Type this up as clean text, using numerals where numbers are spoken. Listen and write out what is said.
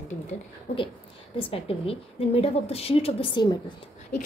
Centimeter, okay, respectively, then made up of the sheets of the same metal. एक।